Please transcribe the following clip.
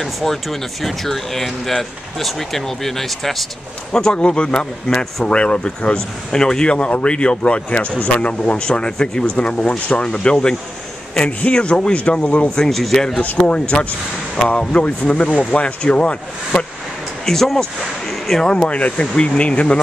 Forward to in the future, and that this weekend will be a nice test. I want to talk a little bit about Matt Ferreira, because I know he on our radio broadcast was our number one star, and I think he was the number one star in the building. And he has always done the little things. He's added a scoring touch really from the middle of last year on. But he's almost, in our mind, I think we named him the